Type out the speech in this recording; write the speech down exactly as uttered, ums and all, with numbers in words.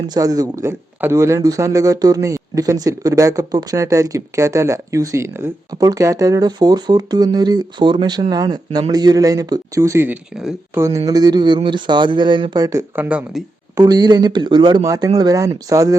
സാധ്യത കൂടുതൽ. അതുപോലെ തന്നെ ഡുസാൻ ലഗാറ്റോറിനെ ഡിഫൻസിൽ ഒരു ബാക്കപ്പ് ഓപ്ഷനായിട്ടായിരിക്കും കാറ്റാല യൂസ് ചെയ്യുന്നത്. അപ്പോൾ കാറ്റാലയുടെ four four to എന്നൊരു ഫോർമേഷനിലാണ് നമ്മൾ ഈ ഒരു ലൈനപ്പ് ചൂസ് ചെയ്തിരിക്കുന്നത്. അപ്പോൾ നിങ്ങളിതൊരു വെറും ഒരു സാധ്യത ലൈനപ്പായിട്ട് കണ്ടാൽ മതി. അപ്പോൾ ഈ ലൈനപ്പിൽ ഒരുപാട് മാറ്റങ്ങൾ വരാനും സാധ്യത.